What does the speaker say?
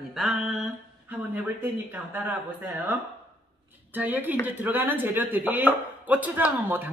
한번 해볼 테니까 따라와 보세요. 자, 여기 이제 들어가는 재료들이 고추장은 뭐.